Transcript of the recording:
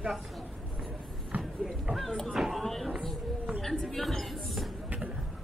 And to be honest.